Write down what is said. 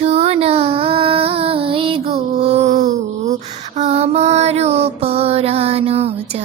নাই গো, আমারও পরানো।